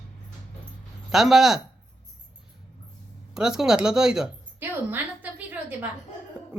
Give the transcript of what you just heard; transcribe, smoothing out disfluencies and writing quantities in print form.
थांब बाळा, क्रॉस कोण घातला तो इथं? ते माणूस तर फिरवते बा.